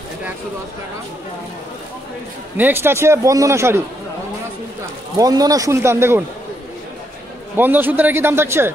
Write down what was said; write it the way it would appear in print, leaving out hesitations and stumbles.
Next আছে বন্দনা শাড়ি, বন্দনা সুলতান। দেখুন বন্দনা সুলতানের কি দাম থাকছে?